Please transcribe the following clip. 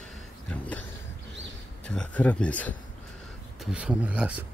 여러분들, 제가 그러면서 두 손을 놔서.